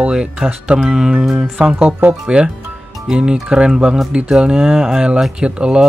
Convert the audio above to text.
Custom Funko Pop ya. Ini keren banget detailnya, I like it a lot.